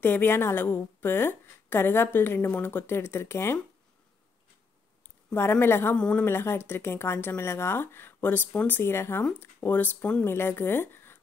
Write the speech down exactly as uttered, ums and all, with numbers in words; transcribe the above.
தேவையான அளவு உப்பு, கருகாப்பில் ரெண்டு மூணு கொத்து எடுத்திருக்கேன். வரமிளகாய் மூணு மிளகாய் எடுத்திருக்கேன், காஞ்ச மிளகாய், ஒரு ஸ்பூன் சீரகம், ஒரு ஸ்பூன் மிளகு.